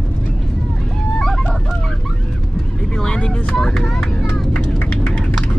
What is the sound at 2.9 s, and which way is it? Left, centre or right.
Speech, centre.